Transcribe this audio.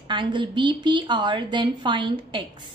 Angle BPR, then find X.